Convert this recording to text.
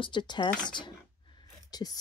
Just a test to